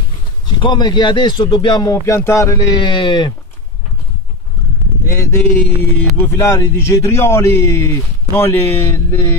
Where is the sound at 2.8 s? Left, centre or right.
Left.